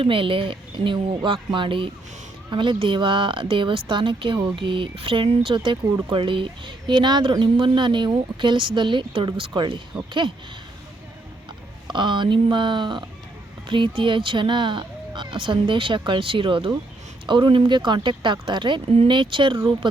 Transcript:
ಮೇಲೆ ನೀವು ವಾಕ್ ಮಾಡಿ, ಆಮೇಲೆ ದೇವಸ್ಥಾನಕ್ಕೆ ಹೋಗಿ, ಫ್ರೆಂಡ್ ಜೊತೆ ಕೂಡ್ಕೊಳ್ಳಿ, ಏನಾದರೂ ನಿಮ್ಮನ್ನು ನೀವು ಕೆಲಸದಲ್ಲಿ ತೊಡಗಿಸ್ಕೊಳ್ಳಿ. ಓಕೆ, ನಿಮ್ಮ ಪ್ರೀತಿಯ ಜನ ಸಂದೇಶ ಕಳಿಸಿರೋದು, ಅವರು ನಿಮಗೆ ಕಾಂಟ್ಯಾಕ್ಟ್ ಆಗ್ತಾರೆ ನೇಚರ್ ರೂಪದಲ್ಲಿ.